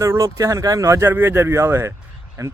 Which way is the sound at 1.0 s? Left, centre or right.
Right.